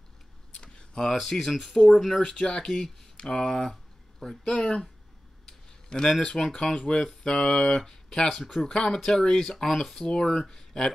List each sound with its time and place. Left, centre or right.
0.6 s a sound: centre
1.1 s speech: centre
2.1 s speech: centre
2.6 s speech: centre
3.2 s speech: centre
4.6 s speech: left
5.4 s a sound: centre
6.3 s speech: centre
7.0 s a sound: centre
7.3 s speech: centre